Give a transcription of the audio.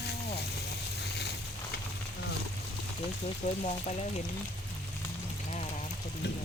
สวยสวยสวยมองไปแล้วเห็น หน้าร้านพอดีเล